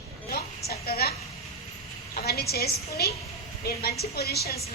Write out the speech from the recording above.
చక్కగా అవన్నీ చేసుకుని మీరు మంచి పొజిషన్స్.